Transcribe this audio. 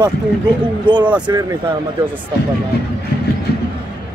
Fatto un gol alla Salernitana, ma di cosa sta parlando?